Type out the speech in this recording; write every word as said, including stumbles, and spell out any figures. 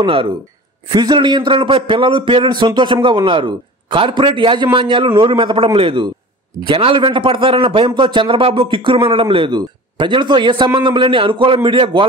ఉన్నారు. ఫీజుల నియంత్రణపై పిల్లలు, పేరెంట్స్ సంతోషంగా ఉన్నారు. కార్పొరేట్ యాజమాన్యాలు నోరు మెదపడం లేదు. జనాలు వెంట పడతారన్న భయంతో చంద్రబాబు కిక్కురుమనడం లేదు. ప్రజలతో ఏ సంబంధం లేని అనుకూల మీడియా గోల.